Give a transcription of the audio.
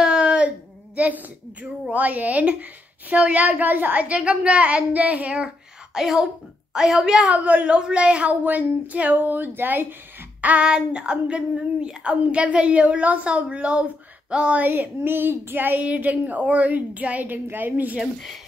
This drying. So yeah, guys, I think I'm gonna end it here. I hope you have a lovely Halloween today, and I'm giving you lots of love by me, Jaden, or Jaden Games.